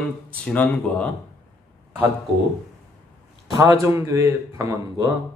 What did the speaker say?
진언과 같고 타종교의 방언과